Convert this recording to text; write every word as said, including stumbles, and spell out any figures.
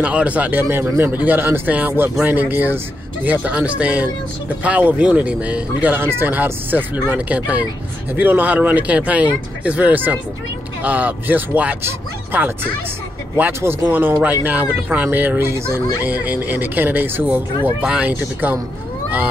The artists out there, man, remember, you gotta understand what branding is. You have to understand the power of unity, man. You gotta understand how to successfully run a campaign. If you don't know how to run a campaign, it's very simple. Uh, just watch politics. Watch what's going on right now with the primaries and, and, and, and the candidates who are, who are vying to become uh,